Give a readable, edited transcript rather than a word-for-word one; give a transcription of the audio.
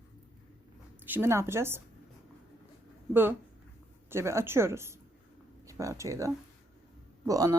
Şimdi ne yapacağız? Bu cebi açıyoruz. İki parçayı da. Bu ana.